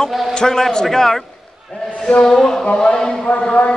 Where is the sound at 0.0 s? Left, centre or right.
Centre.